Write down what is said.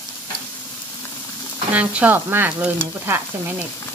นางชอบมากเลยหมูกระทะใช่ไหมเนี่ย